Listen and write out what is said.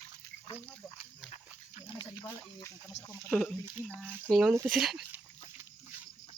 Ano sa ribala eh, kung kano sa ako makabalik Pilipinas. Mingaw na to sila.